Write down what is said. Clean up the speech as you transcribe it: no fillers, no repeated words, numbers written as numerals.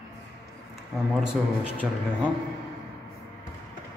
غرسو شجر لها.